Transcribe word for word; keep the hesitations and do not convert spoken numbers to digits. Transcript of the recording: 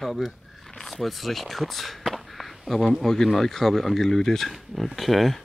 Kabel, das war jetzt recht kurz, aber am Originalkabel angelötet. Okay.